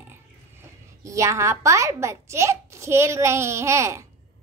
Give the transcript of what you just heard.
यहाँ पर बच्चे खेल रहे हैं।